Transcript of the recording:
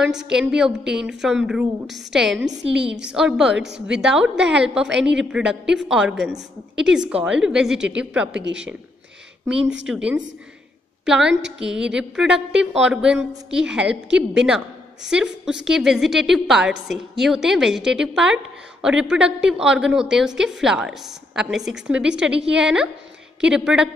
Plants can be obtained from roots, stems, leaves or buds without the help of any reproductive organs. It is called vegetative propagation. Means students, plant के reproductive organs की help के बिना सिर्फ उसके vegetative part से, ये होते हैं वेजिटेटिव पार्ट और रिप्रोडक्टिव ऑर्गन होते हैं उसके फ्लावर्स। आपने सिक्स्थ में भी स्टडी किया है ना कि रिप्रोडक्टिव।